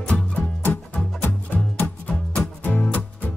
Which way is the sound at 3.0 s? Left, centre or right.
Left.